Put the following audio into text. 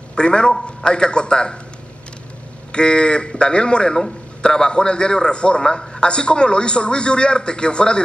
Primero hay que acotar que Daniel Moreno trabajó en el diario Reforma, así como lo hizo Luis de Uriarte, quien fuera